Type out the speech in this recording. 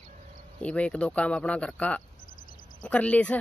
इब एक दो काम अपना घर का कर ले सै।